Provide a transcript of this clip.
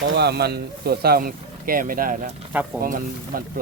เพราะว่ามันตรวจสอบมันแก้ไม่ได้แล้ว ครับผม เพราะมัน